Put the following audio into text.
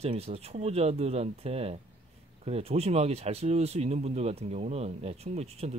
있어서 초보자들한테 그래 조심하게 잘 쓸 수 있는 분들 같은 경우는 네, 충분히 추천드릴.